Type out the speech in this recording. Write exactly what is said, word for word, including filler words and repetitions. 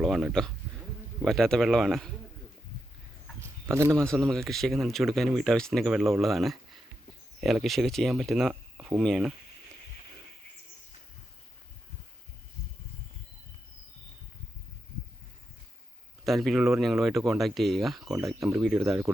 കുളമാണ് കേട്ടോ, വറ്റാത്ത വെള്ളമാണ്. പന്ത്രണ്ട് മാസം നമുക്ക് കൃഷിയൊക്കെ നനച്ചു കൊടുക്കാനും വീട്ടാവശ്യത്തിനൊക്കെ വെള്ളമുള്ളതാണ്. ഏലകൃഷിയൊക്കെ ചെയ്യാൻ പറ്റുന്ന ഭൂമിയാണ്. താല്പര്യമുള്ളവർ ഞങ്ങളുമായിട്ട് കോൺടാക്റ്റ് ചെയ്യുക. കോൺടാക്ട് നമ്പർ വീഡിയോയുടെ താഴെ.